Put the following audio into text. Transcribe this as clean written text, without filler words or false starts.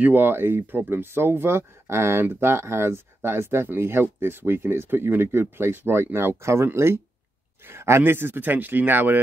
You are a problem solver, and that has definitely helped this week, and it's put you in a good place right now currently. And this is potentially now